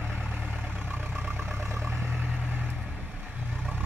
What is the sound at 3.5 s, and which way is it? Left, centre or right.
Roar, centre.